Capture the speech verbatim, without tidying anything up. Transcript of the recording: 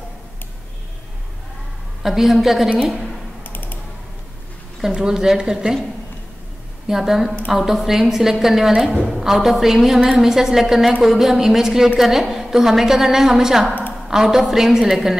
अभी हम क्या करेंगे, कंट्रोल जेड करते हैं। यहाँ पे हम out of frame select करने वाले हैं। Out of frame ही हमें हमेशा सिलेक्ट करना है। कोई भी हम इमेज क्रिएट कर रहे हैं तो हमें क्या करना है, हमेशा out of frame select करना है।